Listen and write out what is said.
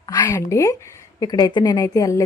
Hi అండి. ఇక్కడైతే నేనైతే వెళ్ళలేదు.